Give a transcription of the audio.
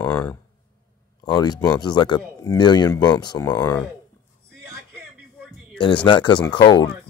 Arm. All these bumps. There's like a million bumps on my arm. And it's not because I'm cold.